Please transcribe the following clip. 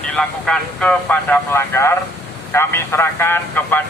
Dilakukan kepada pelanggar, kami serahkan kepada.